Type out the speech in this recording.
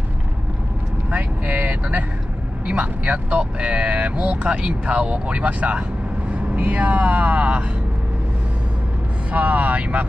はい、今やっと、真岡インターを降りました。いやー、さあ今